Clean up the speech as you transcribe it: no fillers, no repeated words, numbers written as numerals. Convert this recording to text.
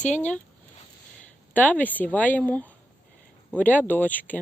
Насіння та висіваємо в рядочки.